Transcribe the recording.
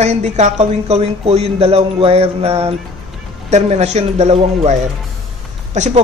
Hindi kakawing-kawing po yung dalawang wire na terminasyon ng dalawang wire. Kasi po